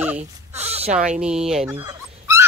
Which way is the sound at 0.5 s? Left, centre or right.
Right.